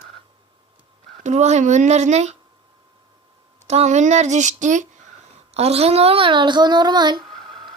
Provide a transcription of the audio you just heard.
Dur bakayım, önler ne? Tamam, önler düştü. Arka normal, arka normal.